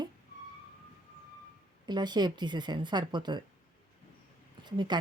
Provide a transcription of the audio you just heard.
ఇలా షేప్ తీసేసాను, సరిపోతుంది. సో మీకు.